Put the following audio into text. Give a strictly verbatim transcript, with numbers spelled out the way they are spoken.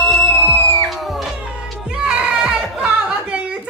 Yay! Bob! Okay, your